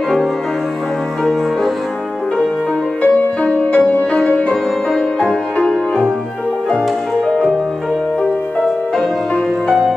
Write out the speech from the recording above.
(no speech)